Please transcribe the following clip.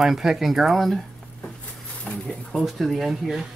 I'm packing garland. I'm getting close to the end here.